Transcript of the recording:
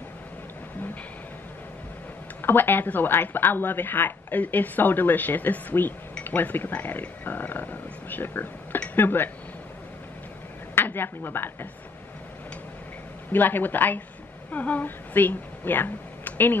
I would add this over ice, but I love it hot. It's so delicious. It's sweet. Well, it's because I added some sugar. But I definitely would buy this. You like it with the ice? Uh-huh. See? Yeah. Anyway.